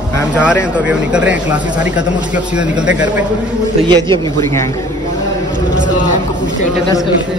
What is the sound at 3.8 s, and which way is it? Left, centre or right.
Speech, centre.